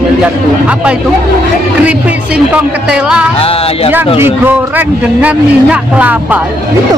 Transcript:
Lihat tuh, apa itu? Keripik singkong ketela yang digoreng dengan minyak kelapa. Itu.